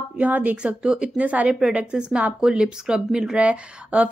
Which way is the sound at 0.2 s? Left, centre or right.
Right.